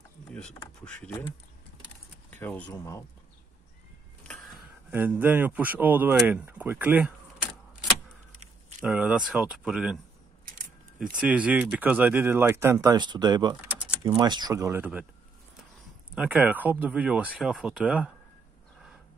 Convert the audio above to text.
You just push it in. Okay, I'll zoom out. And then you push all the way in quickly. There, that's how to put it in. It's easy because I did it like 10 times today, but you might struggle a little bit. Okay, I hope the video was helpful to you.